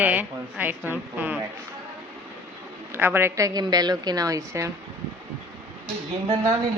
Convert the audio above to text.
IPhone. আবার একটা গিম্বেলও কেনা হয়েছে। গিম্বেল না নিলে।